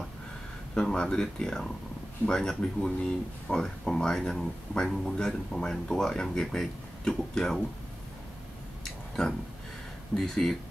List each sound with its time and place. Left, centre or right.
0.7 s speech: centre
10.1 s speech: centre